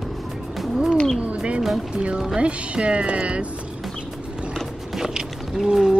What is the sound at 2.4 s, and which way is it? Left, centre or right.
Speech, right.